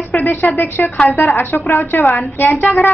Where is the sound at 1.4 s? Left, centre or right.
Left.